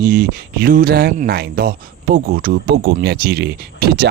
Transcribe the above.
ညီလှူဒါန်းနိုင်သောပုဂ္ဂိုလ်ထူးပုဂ္ဂိုလ်မြတ်ကြီးတွေဖြစ်ကြ။